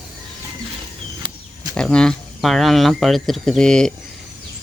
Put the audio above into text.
பாருங்க, பழம்லாம் பழுத்திருக்குது.